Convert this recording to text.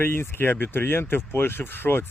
Українські абітурієнти в Польщі в шоці.